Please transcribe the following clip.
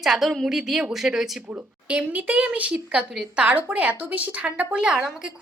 চাদর মুড়ি দিয়ে বসে রয়েছি পুরো। এমনিতেই আমি শীত কাতুরে, তার উপরে এত বেশি ঠান্ডা পড়লে আর আমাকে।